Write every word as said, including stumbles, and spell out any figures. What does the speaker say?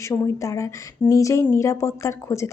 সময় তারা নিজেই নিরাপত্তার খোঁজে।